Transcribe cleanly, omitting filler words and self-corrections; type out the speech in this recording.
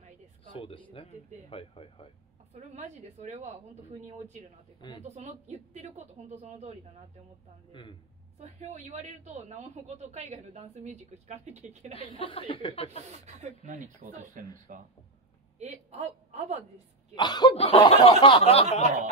ないですかって言ってて、はいはいはい。あ、それマジでそれは本当腑に落ちるなというか、本当その言ってること本当その通りだなって思ったんで、それを言われるとなおのこと海外のダンスミュージック聴かなきゃいけないなっていう。何聞こうとしてるんですか？え、アバですっけ？アバ。